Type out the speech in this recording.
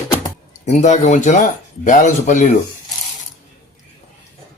ఇందాక ఉంచిన బ్యాలెన్స్ పల్లీలు.